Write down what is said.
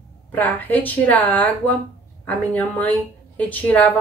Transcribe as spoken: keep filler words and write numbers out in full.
Para retirar água, a minha mãe retirava.